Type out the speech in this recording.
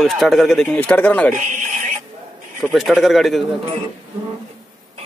Start करके देखेंगे। Start करना गाड़ी, तो स्टार्ट कर गाड़ी।